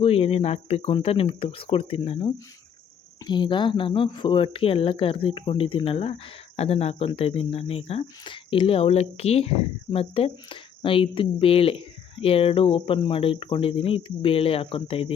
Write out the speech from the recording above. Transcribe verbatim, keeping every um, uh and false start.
ಏನೇನು ಹಾಕಬೇಕು ಅಂತ ನಿಮ್ಗೆ ತೋರಿಸ್ಕೊಡ್ತೀನಿ ನಾನು. ಈಗ ನಾನು ಒಟ್ಟಿಗೆ ಎಲ್ಲ ಕರ್ದಿಟ್ಕೊಂಡಿದ್ದೀನಲ್ಲ, ಅದನ್ನು ಹಾಕ್ಕೊತ ಇದ್ದೀನಿ ನಾನೀಗ. ಇಲ್ಲಿ ಅವಲಕ್ಕಿ ಮತ್ತು ಇತ್ತಿಗೆ ಬೇಳೆ ಎರಡು ಓಪನ್ ಮಾಡಿ ಇಟ್ಕೊಂಡಿದ್ದೀನಿ. ಇದಕ್ಕೆ ಬೇಳೆ ಹಾಕ್ಕೊತ ಇದ್ದೀನಿ.